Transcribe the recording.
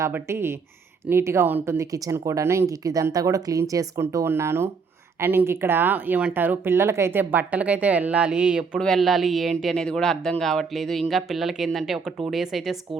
కాబట్టి నీట్గా ఉంటుంది కిచెన్ కూడాను. ఇంక ఇదంతా కూడా క్లీన్ చేసుకుంటూ ఉన్నాను. అండ్ ఇంక ఇక్కడ ఏమంటారు, పిల్లలకైతే బట్టలకైతే వెళ్ళాలి, ఎప్పుడు వెళ్ళాలి ఏంటి అనేది కూడా అర్థం కావట్లేదు. ఇంకా పిల్లలకి ఏంటంటే ఒక 2 డేస్ అయితే స్కూల్.